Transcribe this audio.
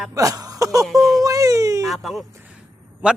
โอ้ย ปลาป๋อง วัด